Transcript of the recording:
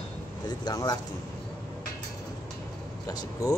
Jadi tinggal ngelas nih. Udah sego.